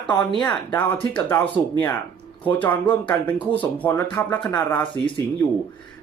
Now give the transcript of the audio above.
ตอนนี้ดาวอาทิตย์กับดาวศุกร์เนี่ยโคจรร่วมกันเป็นคู่สมพรและทับลัคนาราศีสิงห์อยู่